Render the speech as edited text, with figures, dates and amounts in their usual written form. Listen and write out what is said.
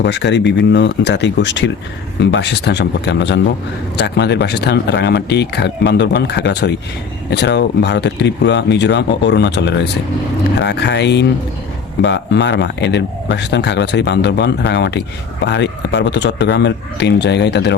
বসবাসকারী বিভিন্ন জাতিগোষ্ঠীর বাসস্থান সম্পর্কে আমরা জানব। চাকমাদের বাসস্থান রাঙামাটি, বান্দরবান, খাগড়াছড়ি। এছাড়াও ভারতের ত্রিপুরা, মিজোরাম ও অরুণাচলে রয়েছে। রাখাইন বা মারমা, এদের বাসস্থান খাগড়াছড়ি, বান্দরবান, রাঙামাটি। পাহাড়ি পার্বত্য চট্টগ্রামের তিন জায়গায় তাদের।